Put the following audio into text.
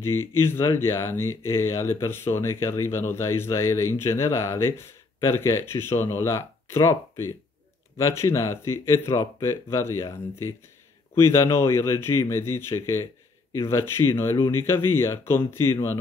Gli israeliani e alle persone che arrivano da Israele in generale, perché ci sono là troppi vaccinati e troppe varianti. Qui da noi il regime dice che il vaccino è l'unica via, continuano.